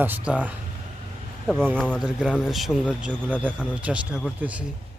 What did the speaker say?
রাস্তা এবং আমাদের গ্রামের সৌন্দর্যগুলো দেখানোর চেষ্টা করতেছি।